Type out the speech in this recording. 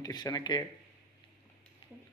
انت في سنة كام؟